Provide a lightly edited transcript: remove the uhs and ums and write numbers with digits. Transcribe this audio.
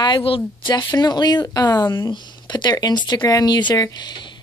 I will definitely put their Instagram user